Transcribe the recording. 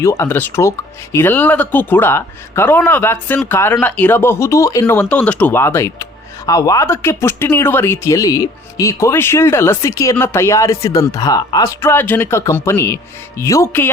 ಅಂದರೆ ಸ್ಟ್ರೋಕ್, ಇದೆಲ್ಲದಕ್ಕೂ ಕೂಡ ಕರೋನಾ ವ್ಯಾಕ್ಸಿನ್ ಕಾರಣ ಇರಬಹುದು ಎನ್ನುವಂಥ ಒಂದಷ್ಟು ವಾದ ಇತ್ತು. ಆ ವಾದಕ್ಕೆ ಪುಷ್ಟಿ ನೀಡುವ ರೀತಿಯಲ್ಲಿ ಈ ಕೋವಿಶೀಲ್ಡ್ ಲಸಿಕೆಯನ್ನು ತಯಾರಿಸಿದಂತಹ ಆಸ್ಟ್ರಾಜೆನಿಕಾ ಕಂಪನಿ ಯುಕೆಯ